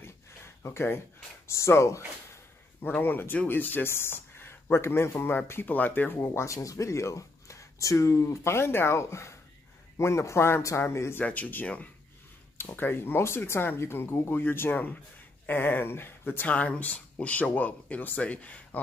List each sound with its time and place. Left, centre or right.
0.6 s speech: left
2.8 s speech: left
11.1 s speech: centre